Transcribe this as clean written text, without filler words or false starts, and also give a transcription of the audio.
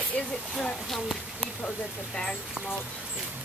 Is it true at Home Depot that the bagged mulch is